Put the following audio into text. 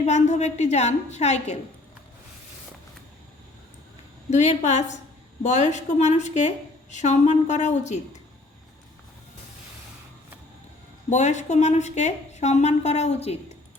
বান্ধব একটি যান সাইকেল। 2-এর 5, বয়স্ক মানুষকে সম্মান করা উচিত। বয়স্ক মানুষকে সম্মান করা উচিত।